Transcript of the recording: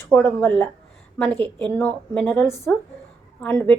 వల్ల మనకి ఎన్నో మినరల్స్ అండ్.